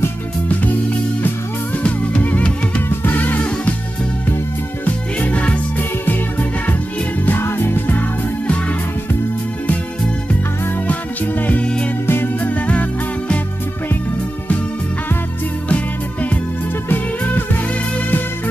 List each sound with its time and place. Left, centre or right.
1.8 s music: left
4.8 s music: left
7.2 s music: left
11.4 s music: left
15.7 s music: left